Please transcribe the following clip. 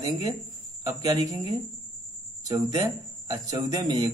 देंगे। अब क्या लिखेंगे, 14 और 14 में 1।